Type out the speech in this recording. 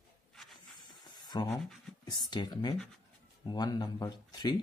From statement 1 number 3.